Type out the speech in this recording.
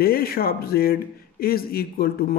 Dash of z is equal to.